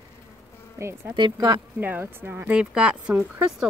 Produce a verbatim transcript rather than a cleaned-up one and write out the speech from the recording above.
Wait, is that they've got no, it's not. They've got some crystal.